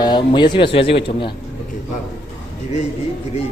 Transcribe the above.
Mui sibe suyaji gocchong ya. Okay, dibe ibe, dibe ibe.